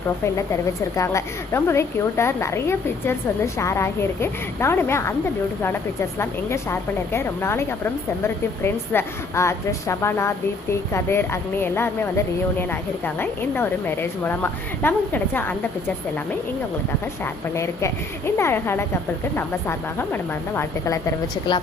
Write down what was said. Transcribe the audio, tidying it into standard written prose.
ப்ரொஃபைலில் தெரிவிச்சிருக்காங்க. ரொம்பவே க்யூட்டாக நிறைய பிக்சர்ஸ் வந்து ஷேர் ஆகியிருக்கு. நானுமே அந்த பியூட்டிஃபுல்லான பிக்சர்ஸ்லாம் எங்கே ஷேர் பண்ணியிருக்கேன். ரொம்ப நாளைக்கு அப்புறம் செம்பருத்தி ஃப்ரெண்ட்ஸ் ஆக்ட்ரஸ் ஷபானா, தீப்தி, கதிர், அக்னி எல்லாருமே வந்து ரீயூனியன் ஆகியிருக்காங்க இந்த ஒரு மேரேஜ் மூலமாக. நமக்கு கிடைச்ச அந்த பிக்சர்ஸ் எல்லாமே இங்கே உங்களுக்காக ஷேர் பண்ணியிருக்கேன். இந்த அழகான கப்பலுக்கு நம்ம சார்பாக மனமார்ந்த வாழ்த்துக்களை தெரிவிச்சுக்கலாம்.